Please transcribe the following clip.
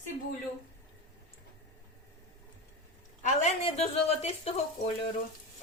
Цибулю. Але не до золотистого кольору.